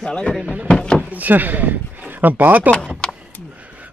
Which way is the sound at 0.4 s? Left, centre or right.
Right.